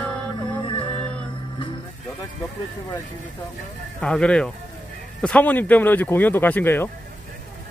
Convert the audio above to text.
8시 몇 분에 출발하신 거죠? 아, 그래요. 사모님 때문에 어제 공연도 가신 거예요?